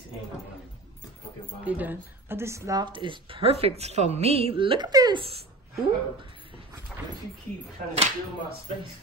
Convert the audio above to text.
Be done. Oh, this loft is perfect for me. Look at this. Ooh. What you keep trying to steal my space?